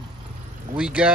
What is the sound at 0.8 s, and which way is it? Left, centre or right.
Speech, centre.